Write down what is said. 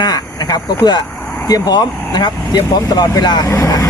น้านะครับ ก็เพื่อเตรียมพร้อมนะครับ เตรียมพร้อมตลอดเวลานะ